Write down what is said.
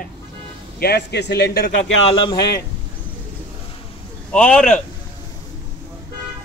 Gas के cylinder का क्या आलम है और।